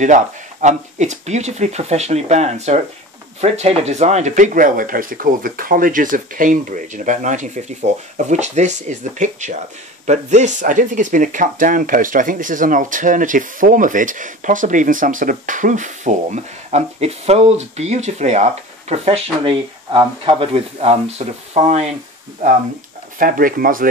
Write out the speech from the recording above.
It up. It's beautifully professionally bound. So Fred Taylor designed a big railway poster called The Colleges of Cambridge in about 1954, of which this is the picture. But this, I don't think it's been a cut-down poster. I think this is an alternative form of it, possibly even some sort of proof form. It folds beautifully up, professionally covered with sort of fine fabric, muslin.